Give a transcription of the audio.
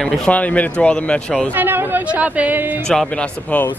And we finally made it through all the metros. And now we're going shopping. Shopping, I suppose.